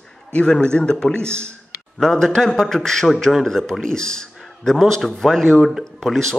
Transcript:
even within the police. Now, the time Patrick Shaw joined the police, the most valued police